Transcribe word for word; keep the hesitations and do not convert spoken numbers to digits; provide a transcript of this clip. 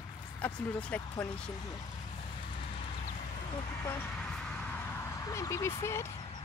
Absolutes Leckponychen hier. Oh, guck mal. Mein Babypferd.